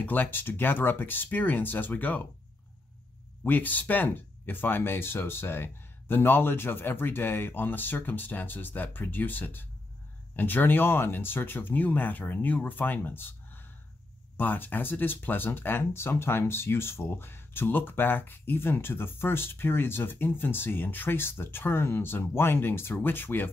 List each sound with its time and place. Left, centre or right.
0.0 s speech: left
3.4 s speech: left